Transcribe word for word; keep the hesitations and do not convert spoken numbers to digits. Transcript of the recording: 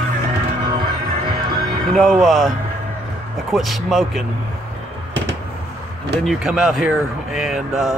You know, uh, I quit smoking, and then you come out here and uh,